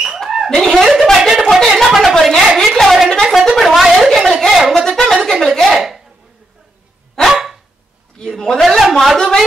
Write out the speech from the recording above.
நீங்க எதுக்கு பட்ஜெட் போட்டு என்ன பண்ண போறீங்க? வீட்டுல ஒரு 2 பேர் செத்து போயிடுவான், எதுக்கு எங்களுக்கு உங்க திட்டம்? எதுக்கு எங்களுக்கு? இது முதல்ல மதுவை.